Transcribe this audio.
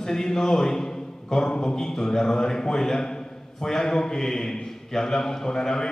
Sucediendo hoy, corro un poquito de A Rodar Escuela, fue algo que hablamos con Arabella.